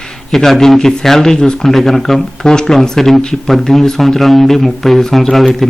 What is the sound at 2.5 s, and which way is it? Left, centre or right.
Speech, centre.